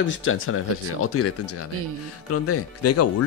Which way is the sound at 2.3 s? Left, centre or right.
Left.